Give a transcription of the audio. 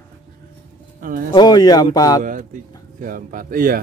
Oh iya, 4. 2, 3, 4. Iya.